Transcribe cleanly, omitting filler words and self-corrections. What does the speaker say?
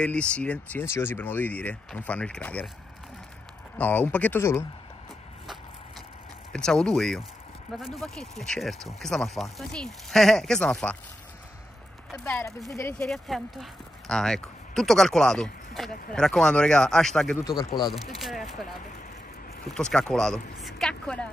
Quelli silenziosi, per modo di dire, non fanno il cracker. No, un pacchetto solo? Pensavo due io. Ma fa due pacchetti? Certo, che stiamo a fare? Così? Che stiamo a fare? Vabbè, era per vedere se eri attento. Ah, ecco. Tutto calcolato. Tutto calcolato. Mi raccomando, raga, hashtag tutto calcolato. Tutto calcolato. Tutto scaccolato. Scaccolato.